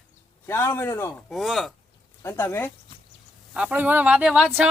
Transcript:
4 મહિનાનો. હોવે. અને તમે? આપણે એવાના વાદે વાત છે.